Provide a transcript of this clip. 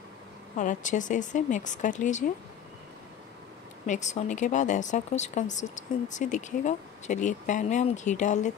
और अच्छे से इसे मिक्स कर लीजिए। मिक्स होने के बाद ऐसा कुछ कंसिस्टेंसी दिखेगा। चलिए एक पैन में हम घी डाल लेते।